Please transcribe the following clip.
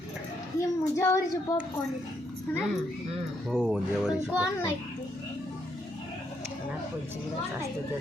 हे ज्वारीचे पॉपकॉर्न. हो, ज्वारीचे. कॉर्न नाही ते. नागपूरची असते.